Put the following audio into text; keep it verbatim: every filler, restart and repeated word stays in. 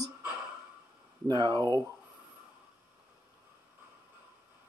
No.